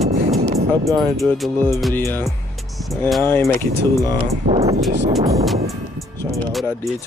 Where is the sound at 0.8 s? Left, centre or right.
Centre.